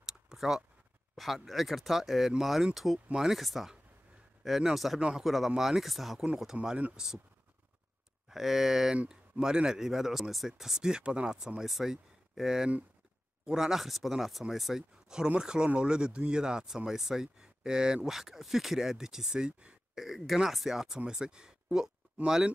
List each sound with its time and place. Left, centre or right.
0.0 s a sound: centre
1.1 s speech: centre
6.2 s speech: centre
8.3 s speech: centre
20.0 s speech: centre